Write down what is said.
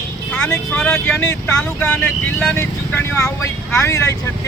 સ્થાનિક સ્વરાજ્યની તાલુકા અને જિલ્લાની ચૂંટણીઓ આવી રહી છે.